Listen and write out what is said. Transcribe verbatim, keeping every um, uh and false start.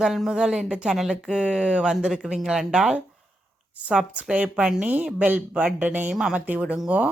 முதல் முதல் இந்த சேனலுக்கு வந்திருக்கிறீங்கள் என்றால் சப்ஸ்கிரைப் பண்ணி பெல் பட்டனையும் அமர்த்தி விடுங்கோ.